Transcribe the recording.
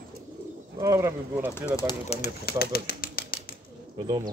Dobra, by było na tyle, także tam nie przesadzać. Wiadomo.